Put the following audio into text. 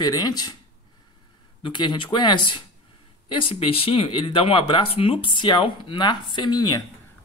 Diferente do que a gente conhece. Esse peixinho, ele dá um abraço nupcial na fêmea.